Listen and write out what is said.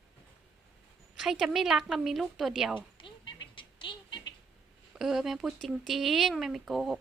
ใครจะไม่รักเรามีลูกตัวเดียว เออแม่พูดจริงๆแม่ไม่โกหก